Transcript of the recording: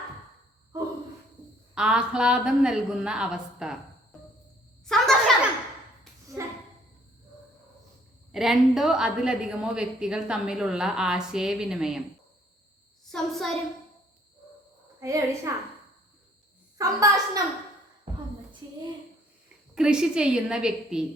ആഹ്ലാദം നൽകുന്ന അവസ്ഥ. സന്തോഷം. രണ്ടോ അതിലധികമോ വ്യക്തികൾ തമ്മിലുള്ള ആശയവിനിമയം. സംസാരം. സംഭാഷണം. കൃഷി ചെയ്യുന്ന വ്യക്തി.